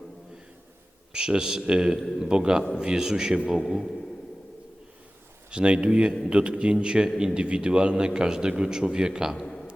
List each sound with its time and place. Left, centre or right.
1.1 s a man's voice: centre
3.7 s a man's voice: centre
5.5 s a man's voice: centre